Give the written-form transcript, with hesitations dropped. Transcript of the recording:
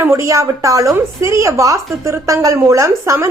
முடியாவிட்டாலும் சிறிய வாஸ்து திருத்தங்கள் மூலம் சம.